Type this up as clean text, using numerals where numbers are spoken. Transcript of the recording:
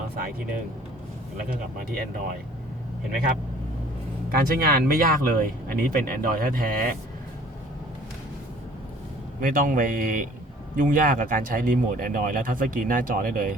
สายทีนึง แล้วก็กลับมาที่ Android เห็นไหมครับ การใช้งานไม่ยากเลย อันนี้เป็น Android แท้ๆ ไม่ต้องไป ยุ่งยากกับการใช้รีโมท Android และ touch screen หน้าจอได้เลย